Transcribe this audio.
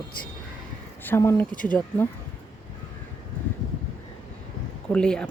করছি। সামান্য কিছু যত্ন করলেই।